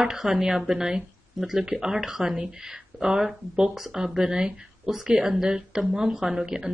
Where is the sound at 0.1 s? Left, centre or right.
Centre.